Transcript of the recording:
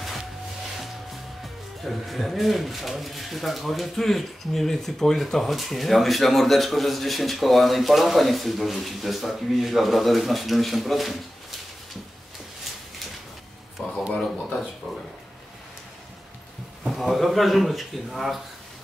Ja nie wiem, tam się tak orientujesz mniej więcej, po ile to chodzi, nie? Ja myślę, mordeczko, że z 10 koła, no i palonka nie chcesz dorzucić. To jest taki, widzisz, labradoryt na 70%. Fachowa robota, ci powiem. No dobra, ziomeczki, no.